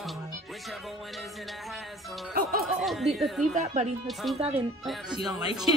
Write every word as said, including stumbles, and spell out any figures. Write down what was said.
Whichever one is in the Oh, oh, oh, oh, leave, let's leave that, buddy. Let's leave that in. Oh. She don't like it.